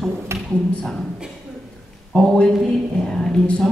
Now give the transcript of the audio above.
To de kunne sammen. Og det er en sommer.